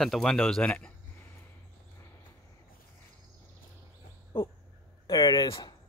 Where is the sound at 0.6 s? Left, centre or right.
Centre.